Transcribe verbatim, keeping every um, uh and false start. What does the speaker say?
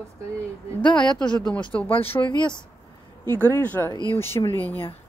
Да, я тоже думаю, что большой вес и грыжа, и ущемление.